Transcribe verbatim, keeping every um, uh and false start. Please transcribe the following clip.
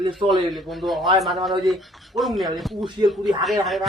চলে এলে গন্ধ হয় মাঝে মাঝে, ওই যে করুম না, ওই যে কুকুর শিয়াল কুদি হাগে হাগে।